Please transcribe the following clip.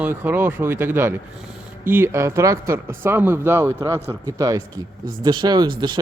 І хорошого і так далі. І трактор, самий вдалий трактор китайський, з дешевих.